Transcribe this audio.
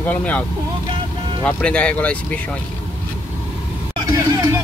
Volume alto. Vou aprender a regular esse bichão aqui.